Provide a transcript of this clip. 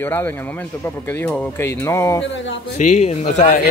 Llorado en el momento, pues, porque dijo, ok, no, sí, o sea,